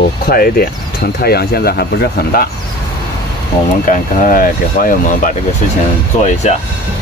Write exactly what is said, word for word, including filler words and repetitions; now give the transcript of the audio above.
快一点，趁太阳现在还不是很大，我们赶快给花友们把这个事情做一下。